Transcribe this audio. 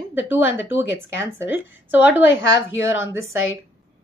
The 2 and the 2 gets cancelled. So what do I have here on this side?